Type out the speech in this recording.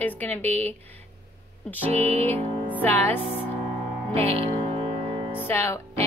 Is going to be Jesus name. So